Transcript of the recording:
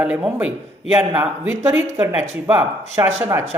मुंबई यांना वितरित करण्याची बाब शासनाच्या.